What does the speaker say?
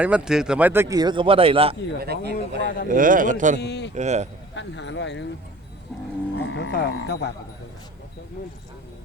มันถือสมัยตะกี้มันก็บ่ได้ละ เออก็เท่านั้นเออ 1,500 นึง เจ้าบาท